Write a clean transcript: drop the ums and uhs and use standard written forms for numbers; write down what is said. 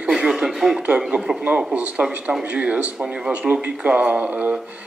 Chodzi o ten punkt, to ja bym go proponował pozostawić tam, gdzie jest, ponieważ logika